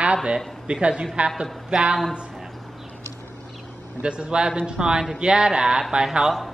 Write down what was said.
Have it because you have to balance him. And this is what I've been trying to get at by